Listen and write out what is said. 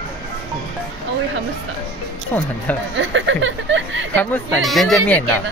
青いハムスター。そうなんだ。ハムスターに全然見えんな。